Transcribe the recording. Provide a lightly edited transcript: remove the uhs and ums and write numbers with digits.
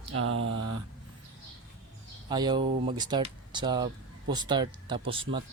Ayaw mag-start sa push start, tapos.